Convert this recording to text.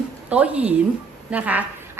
โต๊ะหินนะคะ